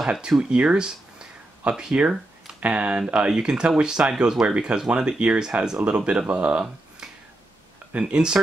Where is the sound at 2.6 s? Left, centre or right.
Right.